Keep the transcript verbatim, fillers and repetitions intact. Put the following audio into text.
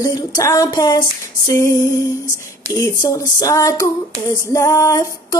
Little time passes. It's all a cycle as life goes.